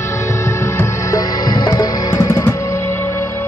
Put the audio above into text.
(no speech)